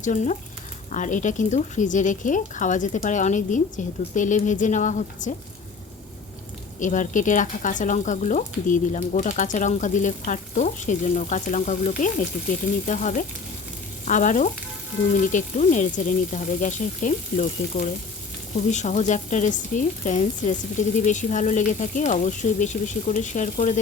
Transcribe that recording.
জন্য। আর এটা কিন্তু ফ্রিজে রেখে খাওয়া যেতে পারে অনেক দিন, যেহেতু তেলে ভেজে নেওয়া হচ্ছে। এবার কেটে রাখা কাঁচা লঙ্কাগুলো দিয়ে দিলাম। গোটা কাঁচা লঙ্কা দিলে ফাটতো, সেজন্য কাঁচা লঙ্কাগুলোকে একটু কেটে নিতে হবে। আবারও 2 মিনিট একটু নেড়ে চেড়ে নিতে হবে গ্যাসের ফ্লেম লোতে করে। খুবই সহজ একটা রেসিপি ফ্রেন্ডস। রেসিপিটা যদি বেশি ভালো লেগে থাকে অবশ্যই বেশি বেশি করে শেয়ার করে দেবেন।